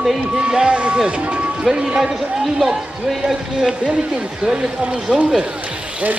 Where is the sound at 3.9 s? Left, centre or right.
Centre.